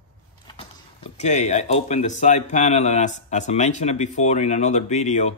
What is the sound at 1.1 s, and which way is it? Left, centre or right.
Speech, left.